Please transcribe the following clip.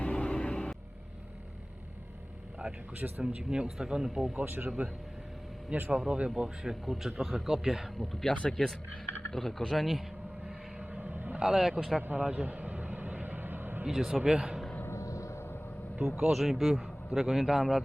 Tak, jakoś jestem dziwnie ustawiony po ukosie, żeby nie szła w rowie, bo się kurczę trochę kopie, bo tu piasek jest, trochę korzeni. Ale jakoś tak na razie idzie sobie. Tu korzeń był, którego nie dałem rady.